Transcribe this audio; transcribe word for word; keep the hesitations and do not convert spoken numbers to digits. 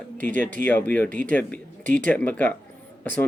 ဒီထက်ထိရောက်ပြီးတော့ဒီထက်ဒီထက်မကအစွမ်း